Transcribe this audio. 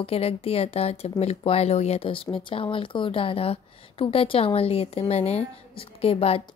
के रख दिया था। जब मिल्क बॉयल हो गया तो उसमें चावल को डाला, टूटा चावल लिए थे मैंने। उसके बाद।